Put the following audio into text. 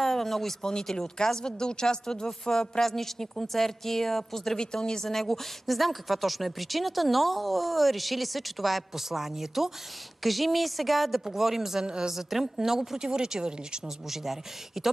Много изпълнители отказват да участват в празнични концерти, поздравителни за него. Не знам каква точно е причината, но решили са, че това е посланието. Кажи ми сега да поговорим за Тръмп. Много противоречива личност, Божидаре. И то